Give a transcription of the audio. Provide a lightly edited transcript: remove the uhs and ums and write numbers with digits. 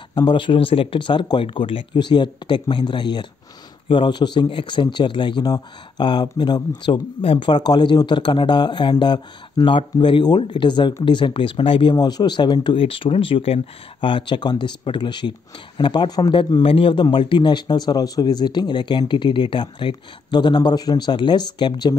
Number of students selected are quite good. Like you see at Tech Mahindra here. You are also seeing Accenture, like, so for a college in Uttar Kannada and not very old, it is a decent placement. IBM also 7 to 8 students you can check on this particular sheet. And apart from that, many of the multinationals are also visiting, like NTT Data, right? Though the number of students are less, Capgemini.